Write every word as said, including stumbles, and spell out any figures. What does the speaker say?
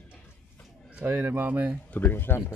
Tady nemáme To by možná.